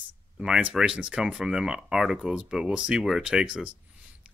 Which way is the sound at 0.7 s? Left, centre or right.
Right.